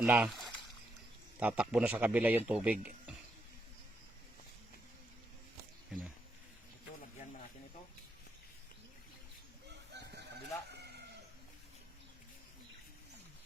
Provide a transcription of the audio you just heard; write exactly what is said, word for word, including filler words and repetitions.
Na tatakbo na sa kabila yung tubig. Yan na. Ito, lagyan natin ito. Kabila.